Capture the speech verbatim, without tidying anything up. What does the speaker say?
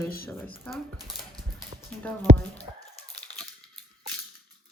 Залишилось, так? Давай.